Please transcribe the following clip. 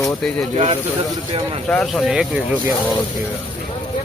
હોતી છે, જોઈ શકો છો. 421 રૂપિયા ભાવ છે.